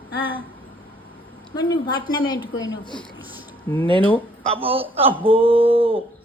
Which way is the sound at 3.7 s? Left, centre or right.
Centre.